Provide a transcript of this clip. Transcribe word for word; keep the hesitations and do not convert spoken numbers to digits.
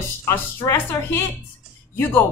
A stressor hits, you go.